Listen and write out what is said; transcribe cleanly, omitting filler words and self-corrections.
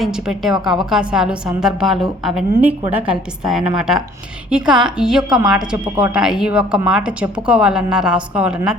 పెట్టే ఒక అవకాశాలు, సందర్భాలు అవన్నీ కూడా కల్పిస్తాయన్నమాట. ఇక ఈ యొక్క మాట చెప్పుకోవాలన్నా రాసుకోవాలన్నా.